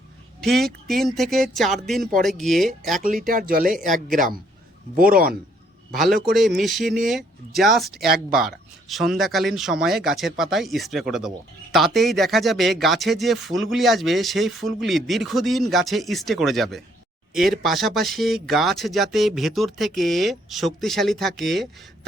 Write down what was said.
ঠিক 3 থেকে 4 দিন পরে গিয়ে 1 লিটার জলে 1 গ্রাম বোরন ভালো করে মিশিয়ে নিয়ে জাস্ট একবার সন্ধ্যাকালীন সময়ে গাছের পাতায় স্প্রে করে দেবো। তাতেই দেখা যাবে গাছে যে ফুলগুলি আসবে সেই ফুলগুলি দীর্ঘদিন গাছে স্টে করে যাবে। এর পাশাপাশি গাছ যাতে ভেতর থেকে শক্তিশালী থাকে।